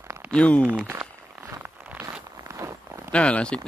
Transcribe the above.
Juu. Täällä sitten.